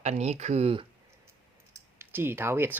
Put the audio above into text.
อันนี้คือ จี้ท้าวเวส